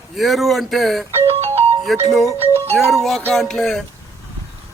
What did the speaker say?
ఏరు అంటే ఎట్లు, ఏరు వాక అంటే.